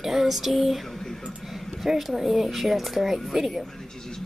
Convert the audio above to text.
Dynasty. First, let me make sure that's the right video.